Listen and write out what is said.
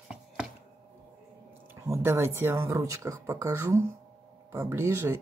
Вот давайте я вам в ручках покажу поближе.